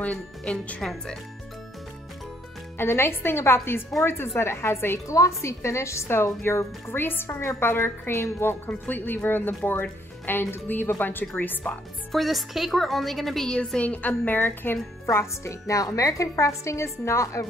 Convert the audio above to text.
In Transit. And the nice thing about these boards is that it has a glossy finish, so your grease from your buttercream won't completely ruin the board and leave a bunch of grease spots. For this cake, we're only going to be using American frosting. Now, American frosting is not a